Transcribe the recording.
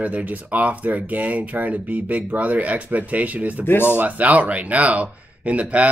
They're just off their game, trying to be big brother. Expectation is to blow us out right now. In the past.